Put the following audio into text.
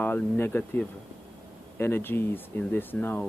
All negative energies in this now.